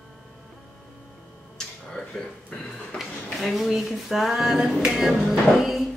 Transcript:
Okay. Maybe we can start a family.